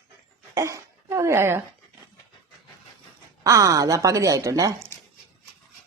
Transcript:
പകുതിയായോ? ആ, അതാ പകുതി ആയിട്ടുണ്ടേ.